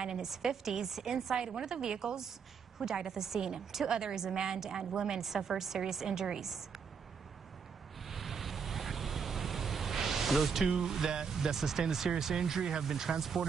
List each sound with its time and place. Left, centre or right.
0.2 s speech: centre
1.3 s a woman's voice: right
5.2 s speech: centre
6.0 s a woman's voice: right
8.1 s waves: centre
10.8 s a woman's voice: centre
11.5 s speech: centre